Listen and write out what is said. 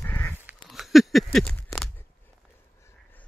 嘿嘿嘿。